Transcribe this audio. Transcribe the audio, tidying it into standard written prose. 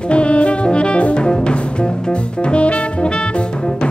(no speech)